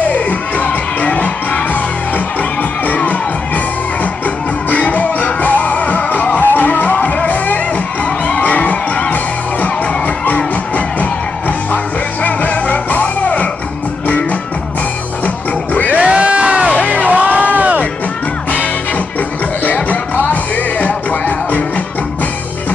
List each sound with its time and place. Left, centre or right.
0.1 s music: left
6.4 s music: left
15.2 s music: left
16.0 s crowd: right
17.1 s a sound: right
19.6 s music: left